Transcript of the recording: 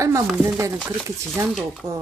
삶아 먹는 데는 그렇게 지장도 없고.